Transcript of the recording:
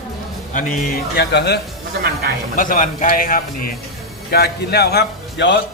อันนี้ยังก็เฮ้ย มัสมั่นไก่ มัสมั่นไก่ครับอันนี้กากินแล้วครับ เดี๋ยว